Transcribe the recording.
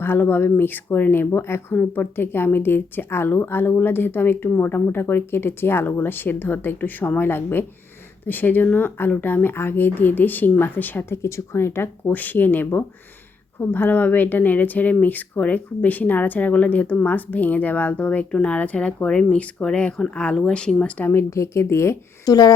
ভালোভাবে মিক্স করে নেব। এখন উপর থেকে আমি দিয়ে দিচ্ছি আলু। আলুগুলো যেহেতু আমি একটু মোটা মোটা করে কেটেছি, আলুগুলো সেদ্ধ হতে একটু সময় লাগবে, তো সেজন্য আলুটা আমি আগে দিয়ে দিই। শিং মাছের সাথে কিছুক্ষণ এটা কষিয়ে নেব। খুব ভালোভাবে এটা নেড়ে ছেড়ে মিক্স করে, খুব বেশি নাড়াচাড়া করলে যেহেতু মাছ ভেঙে যাবে, আলতোভাবে একটু নাড়াচাড়া করে মিক্স করে এখন আলু আর শিং মাছটা আমি ঢেকে দিয়ে চুলার।